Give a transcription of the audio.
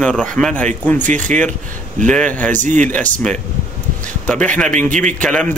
الرحمن هيكون في خير لهذه الأسماء. طب إحنا بنجيب الكلام ده.